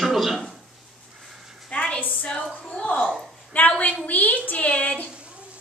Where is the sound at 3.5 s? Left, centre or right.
Left.